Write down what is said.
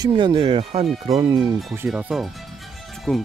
수십 년을 한 그런 곳이라서 조금.